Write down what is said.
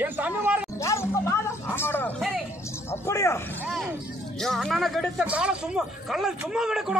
என் தம்பிமார். ஆமாடா. அப்படியா? என் அண்ணனை கெடுத்த காலம் சும்மா கள்ளன் சும்மா விடக்கூடாது.